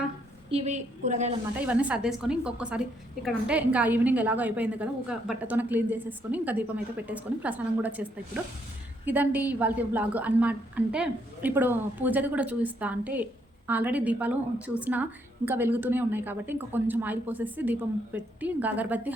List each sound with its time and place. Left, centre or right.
0.5 s a woman's voice: right
1.5 s a woman's voice: centre